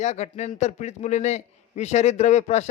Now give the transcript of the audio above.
या घटनेनंतर पीडित मुलीने विषारी द्रव्य प्राशन.